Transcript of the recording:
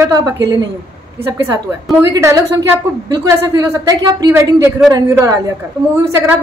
तो आप अकेले नहीं हो, ये सबके साथ हुआ है। मूवी के डायलॉग सुन के आपको बिल्कुल ऐसा फील हो सकता है कि आप प्री वेडिंग देख रहे हो रणवीर और आलिया का। तो मूवी से अगर आप